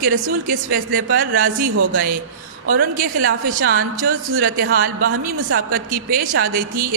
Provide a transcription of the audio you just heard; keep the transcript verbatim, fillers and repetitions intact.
के रसूल के इस फ़ैसले पर राज़ी हो गए और उनके ख़िलाफ़ शान जो सूरत हाल बाहमी मुसाबक़त की पेश आ गई थी।